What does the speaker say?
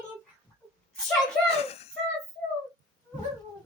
Şeker.